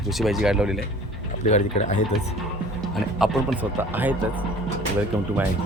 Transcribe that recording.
ऋषीबाईची गाडी लावलेली आहे. आपली गाडी तिकडे आहेतच आणि आपण पण स्वतः आहेतच. Welcome to my.